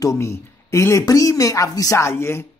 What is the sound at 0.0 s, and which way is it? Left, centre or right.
Speech, left.